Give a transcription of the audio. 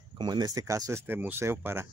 Como en este caso este museo para